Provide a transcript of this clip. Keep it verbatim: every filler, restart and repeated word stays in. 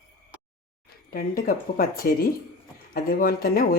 രണ്ട് കപ്പ് പച്ചരി, അതുപോലെ തന്നെ.